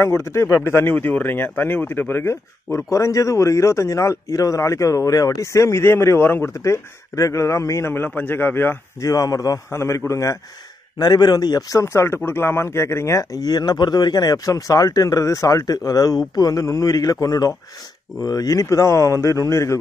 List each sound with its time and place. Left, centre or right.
0.0 s a man's voice: left
7.9 s a man's voice: left
9.0 s speech: left
9.7 s speech: left
11.0 s speech: left
11.8 s speech: left